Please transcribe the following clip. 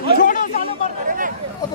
छोड़ो साले।